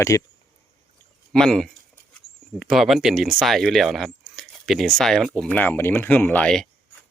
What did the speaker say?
อาทิตย์ มัน เพราะว่ามันเป็นดินทรายอยู่แล้วนะครับ เป็นดินทรายมันอมน้ำบัดนี้มันหึ่มไหล